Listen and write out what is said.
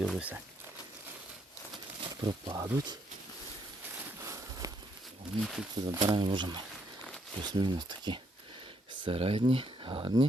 Вже все пропадуть. Ми тут забираємо вже ми. Плюс-мінус такі середні, гарні.